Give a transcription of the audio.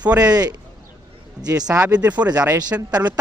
পরে যে সাহাবীদের পরে যারা এসেছেন তারা হলো।